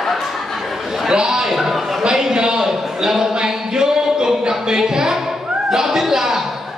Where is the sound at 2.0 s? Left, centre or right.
Right.